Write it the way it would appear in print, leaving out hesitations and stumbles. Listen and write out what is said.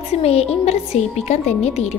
മിത്സുമയെ Impress ചെയ്യിപ്പിക്കാൻ തന്നെ തീരുമാനിച്ചു.